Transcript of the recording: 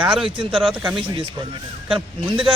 బేరం ఇచ్చిన తర్వాత కమిషన్ తీసుకోవాలి. కానీ ముందుగా.